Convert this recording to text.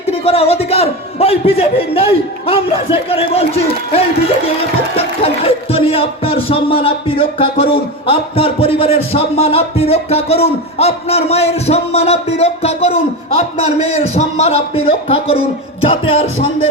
বিক্রি করার অধিকার ওই বিজেপির নেই। আমরা সেখানে বলছি, এই বিজেপি প্রত্যাখ্যান দায়িত্ব নিয়ে আপনার সম্মান আপনি রক্ষা করুন, আপনার পরিবারের সম্মান আপনি রক্ষা করুন, আপনার মায়ের সম্মান আপনি রক্ষা করুন, আপনার মেয়ের সম্মান আপনি রক্ষা করুন, যাতে আর সন্দেহ।